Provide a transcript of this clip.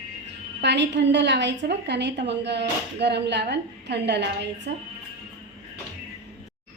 पाणी थंड लावायचं बरं का, नाही तर मग गरम लावाल, थंड लावायचं.